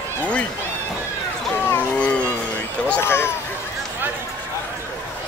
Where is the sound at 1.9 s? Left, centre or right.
Centre.